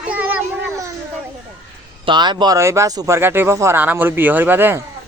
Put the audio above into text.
Tuঁই বড় অইবা, super guard অইবা, ফরে আঁর আম্মুরে বিয়া গরিবা দে।